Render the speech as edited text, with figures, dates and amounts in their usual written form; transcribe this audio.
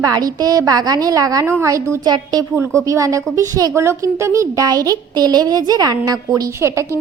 বাড়িতে বাগানে লাগানো হয় দু চারটে ফুলকপি বাঁধাকপি, সেগুলো কিন্তু আমি ডাইরেক্ট তেলে ভেজে রান্না করি, সেটা কিন্তু।